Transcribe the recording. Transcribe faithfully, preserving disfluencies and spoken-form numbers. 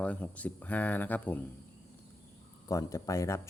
ร้อยหกสิบห้า นะครับผม ก่อนจะไปรับ